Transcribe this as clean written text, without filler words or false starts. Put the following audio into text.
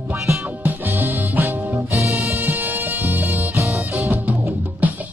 (no speech)